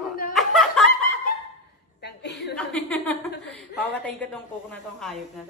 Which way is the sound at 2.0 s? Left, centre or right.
Left.